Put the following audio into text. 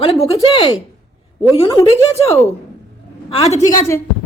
সকালে বকেছে, ওই জন্য উঠে গিয়েছো? আচ্ছা ঠিক আছে।